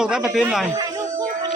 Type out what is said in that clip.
รับประตีมหน่อย